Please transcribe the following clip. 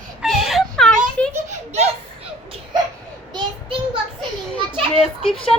Description বক্সে link আছে। Description.